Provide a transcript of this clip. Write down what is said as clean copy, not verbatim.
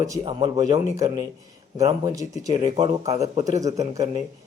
अंमलबजावणी करणे, ग्रामपंचायतीचे रेकॉर्ड व कागदपत्रे जतन करणे.